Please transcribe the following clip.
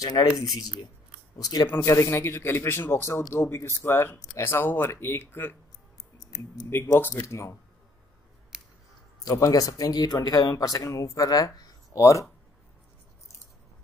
Standardise ECG है। उसके लिए अपन को क्या देखना है कि जो कैलिब्रेशन बॉक्स है वो दो बिग स्क्वायर ऐसा हो और एक big box width में हो। तो अपन कह सकते हैं कि ये 25 mm पर सेकंड मूव कर रहा है और।